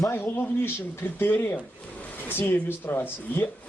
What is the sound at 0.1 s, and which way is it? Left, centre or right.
Speech, left.